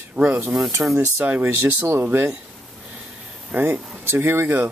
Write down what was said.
Rose, I'm going to turn this sideways just a little bit. Alright, so here we go.